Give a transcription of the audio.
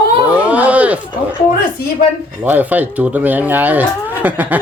โอ้ย ของปู่ฤาษีเพิ่น ร้อยไฟจูดได้เป็นยังไง